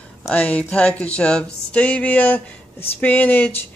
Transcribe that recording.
A package of stevia, spinach,